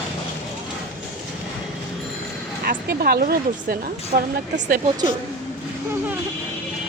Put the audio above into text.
আজকে ভালো রোদ উঠছে না, গরম লাগতেছে প্রচুর।